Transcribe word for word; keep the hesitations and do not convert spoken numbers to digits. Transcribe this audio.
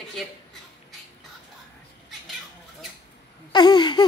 Quiere.